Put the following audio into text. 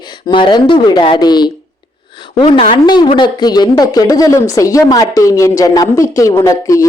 மறந்து விடாதே. உன் அன்னை உனக்கு எந்த கெடுதலும் செய்ய மாட்டேன் என்ற நம்பிக்கை உனக்கு.